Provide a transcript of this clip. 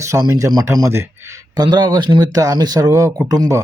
स्वामींच्या मठामध्ये. 15 ऑगस्ट निमित्त आम्ही सर्व कुटुंब.